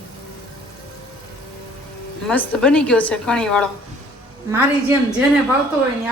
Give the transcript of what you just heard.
મસ્ત બની ગયો છે કણીવાળો. મારી જેમ જેને ભાવતો હોય ને.